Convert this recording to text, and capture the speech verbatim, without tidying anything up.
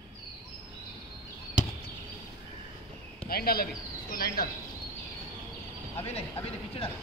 Line डाल अभी, उसको लाइन डाल। अभी नहीं, अभी नहीं, पीछे डाल।